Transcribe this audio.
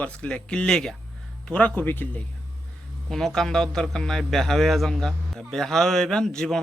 কিল্লে গিয়া তোরা কবি কিল্লে গিয়া কোনো কান্দার দরকার নাই, বেহা হইয়া যানগা, বেহা হইবেন জীবন।